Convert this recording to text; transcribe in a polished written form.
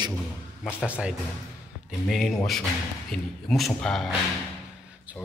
No master side no, the main washroom no ɛni, emu so paa. So.